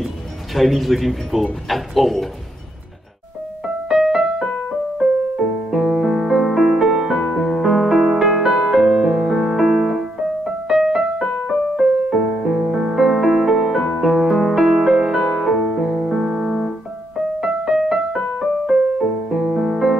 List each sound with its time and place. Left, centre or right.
0.6 s speech: centre
3.6 s music: centre
4.1 s keyboard: centre
5.4 s music: centre
8.9 s music: centre